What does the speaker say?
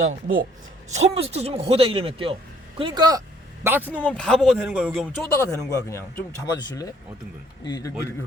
뭐 선물 세트 주면 거기다 일을 맡겨. 그러니까 나 같은 놈은 바보가 되는 거야. 여기 오면 쪼다가 되는 거야 그냥. 좀 잡아주실래? 어떤 걸? 이렇게.